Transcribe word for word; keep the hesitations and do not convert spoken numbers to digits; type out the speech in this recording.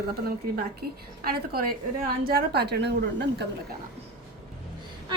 അപ്പോൾ നമുക്കിനി ബാക്കി അടുത്ത കുറേ ഒരു അഞ്ചാറ് പാറ്റേണും കൂടെ ഉണ്ട്, നമുക്കതുകൂടെ കാണാം.